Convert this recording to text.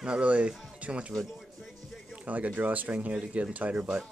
Not really too much of a, kind of like a drawstring here to get them tighter, but.